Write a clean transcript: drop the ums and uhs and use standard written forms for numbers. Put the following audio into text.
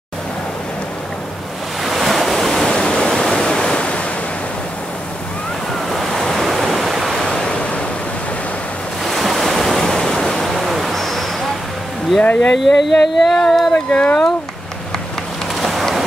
Yeah, yeah, yeah, yeah, yeah, that a girl.